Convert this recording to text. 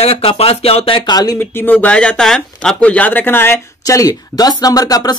कपास क्या होता है? काली मिट्टी में उगाया जाता है, आपको याद रखना है। चलिए 10 नंबर का प्रश्न।